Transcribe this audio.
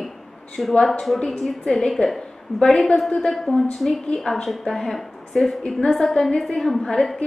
शुरुआत छोटी चीज से लेकर बड़ी वस्तु तक पहुंचने की आवश्यकता है। सिर्फ इतना सा करने से हम भारत के।